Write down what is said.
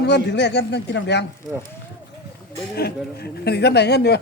เงินถึงเลขกันนั่งกินน้ำแดง อันนี้ท่านไหนเงินอยู่